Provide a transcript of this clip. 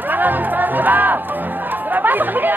Pasok.